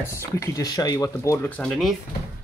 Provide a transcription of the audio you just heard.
Let's quickly just show you what the board looks underneath.